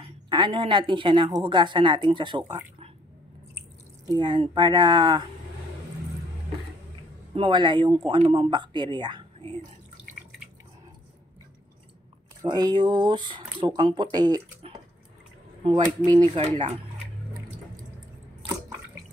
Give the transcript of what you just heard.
Aanuhan natin siya na huhugasan natin sa suka. Ayan, para mawala yung kung ano mang bakterya. Ayan. So, I use sukang puti, white vinegar lang.